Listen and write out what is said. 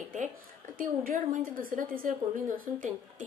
येते. ती उजेड म्हणजे दुसरं तिसरं कोणी नसून.